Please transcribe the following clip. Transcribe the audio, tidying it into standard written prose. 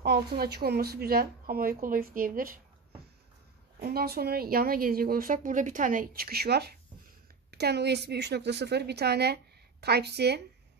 Altın açık olması güzel. Havayı kolay üfleyebilir. Ondan sonra yana gelecek olursak burada bir tane çıkış var. Bir tane USB 3.0, bir tane Type-C.